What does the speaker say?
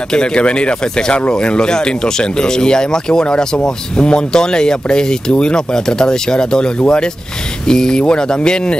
Tener que venir a festejarlo en los distintos centros. Y además que bueno, ahora somos un montón, la idea por ahí es distribuirnos para tratar de llegar a todos los lugares. Y bueno, también.